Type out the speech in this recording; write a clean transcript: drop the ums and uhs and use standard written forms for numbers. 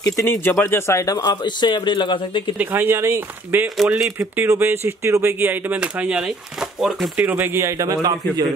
कितनी जबरदस्त आइटम, आप इससे एवरेज लगा सकते हैं। कितनी दिखाई जा रही वे ओनली 50 रुपए 60 रुपए की आइटमें दिखाई जा रही और 50 रुपए की आइटम है, काफी।